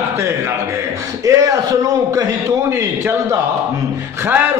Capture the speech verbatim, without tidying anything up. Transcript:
ते लगे। ए असलों कहीं तू नहीं चलदा, खैर।